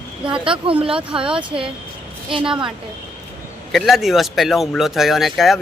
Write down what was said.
ઘાતક હુમલો થયો છે એના માટે. કેટલા દિવસ પહેલા હુમલો થયો અને કયા?